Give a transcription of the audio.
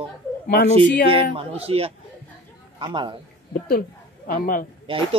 Manusia. Oksigen, manusia, amal. Betul, amal. Ya itu.